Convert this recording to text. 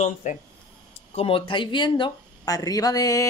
Entonces, como estáis viendo, arriba de